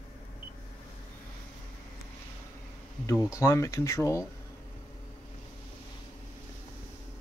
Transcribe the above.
Dual climate control.